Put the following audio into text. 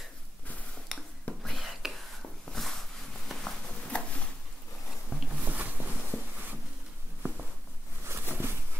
We go.